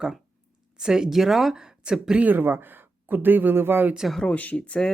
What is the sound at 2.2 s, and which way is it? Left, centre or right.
Speech, right.